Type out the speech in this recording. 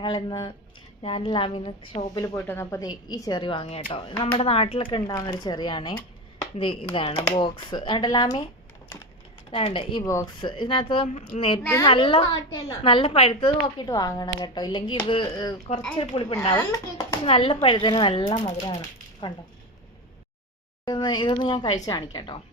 ഞങ്ങളിന്ന് ഞാൻ ലാമിന്ന് ഷോപ്പിൽ പോയിട്ട് വന്നപ്പോൾ ദേ ഈ ചെറി വാങ്ങി കേട്ടോ. നമ്മുടെ നാട്ടിലൊക്കെ ഉണ്ടാകുന്നൊരു ചെറിയാണേ. ഇതാണ് ബോക്സ്. വേണ്ട ലാമി, വേണ്ട ഈ ബോക്സ്. ഇതിനകത്ത് നേരത്തെ നല്ല നല്ല പഴുത്തത് നോക്കിയിട്ട് വാങ്ങണം കേട്ടോ, ഇല്ലെങ്കിൽ ഇത് കുറച്ച് പുളിപ്പുണ്ടാവും. പക്ഷെ നല്ല പഴുത്തതിന് നല്ല മധുരമാണ് കണ്ടോ. ഇതൊന്ന് ഞാൻ കഴിച്ച് കാണിക്കാം കേട്ടോ.